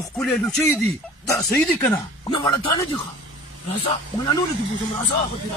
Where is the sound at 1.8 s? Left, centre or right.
Centre.